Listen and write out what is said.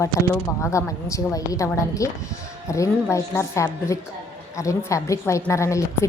బట్టలు బాగా మంచిగా వైట్ అవ్వడానికి Rin fabric whitener అనే లిక్విడ్.